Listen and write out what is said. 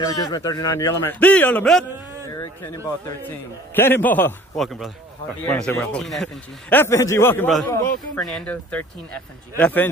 David Guzman, 39, The Element. The Element. Eric Cannonball, 13. Cannonball. Welcome, brother. Javier, 15 FNG. FNG, welcome, brother. Fernando, 13 FNG. FNG.